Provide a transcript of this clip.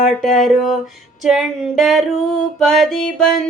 ಭಟರು ಚಂಡರೂಪದಿ.